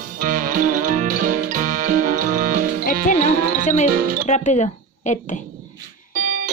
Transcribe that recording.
Este no, este es muy rápido. Este.